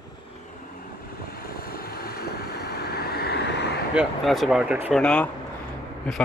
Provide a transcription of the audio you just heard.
Yeah, that's about it for now. If